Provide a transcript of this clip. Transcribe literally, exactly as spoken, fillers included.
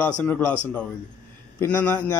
ഗ്ലാസ്സിനൊരു glass ഉണ്ടാവും ഇത്. പിന്നെ ഞാൻ.